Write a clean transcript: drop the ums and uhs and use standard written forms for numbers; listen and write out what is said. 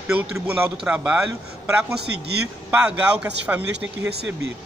Pelo Tribunal do Trabalho para conseguir pagar o que essas famílias têm que receber.